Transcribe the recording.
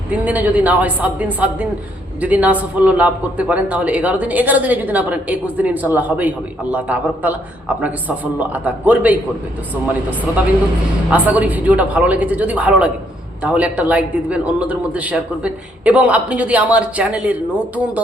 3 দিনে যদি না হয় 7 দিন, 7 দিন যদি না সাফল্য লাভ করতে পারেন তাহলে 11 দিন, 11 দিনে যদি না পারেন 21 দিন ইনশাল্লাহ হবেই হবে। আল্লাহ তাবারক তাআলা আপনাকে সাফল্য আতা করবেই করবে। তো সম্মানিত শ্রোতাবিন্দু, আশা করি ভিডিওটা ভালো লেগেছে। যদি ভালো লাগে তাহলে একটা লাইক দিয়ে দিবেন, অন্যদের মধ্যে শেয়ার করবেন, এবং আপনি যদি আমার চ্যানেলের নতুন